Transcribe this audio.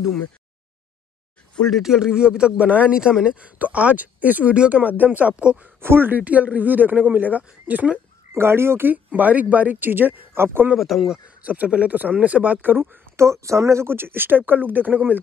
दूँ मैं। Full detail review अभी तक बनाया नहीं था मैंने, तो आज इस वीडियो के माध्यम से आपको full detail review देखने को मिलेगा, जिसमें गाड़ियों की बारीक बारीक चीज़ें आपको मैं बताऊंगा। सबसे पहले तो सामने से बात करूं तो सामने से कुछ इस टाइप का लुक देखने को मिलता।